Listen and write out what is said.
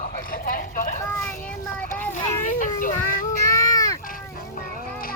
Okay, got it?